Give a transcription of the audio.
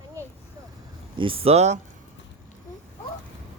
아니야, 있어. 있어? 어?